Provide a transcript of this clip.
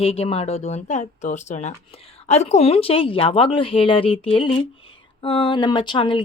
ಹೇಗೆ ಮಾಡೋದು ಅಂತ ತೋರಿಸೋಣ. ಅದಕ್ಕೂ ಮುಂಚೆ ಯಾವಾಗಲೂ ಹೇಳೋ ರೀತಿಯಲ್ಲಿ ನಮ್ಮ ಚಾನಲ್.